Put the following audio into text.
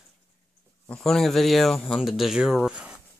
Recording a video on the DeJur.